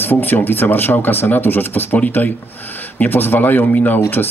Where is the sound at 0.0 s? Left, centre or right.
Left.